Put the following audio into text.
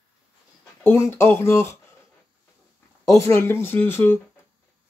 Und auch noch auf einer Lebenshilfe.